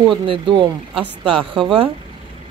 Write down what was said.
Доходный дом Астахова.